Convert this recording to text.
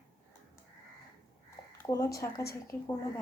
কোনো ছাঁকাছাঁকি কোনো।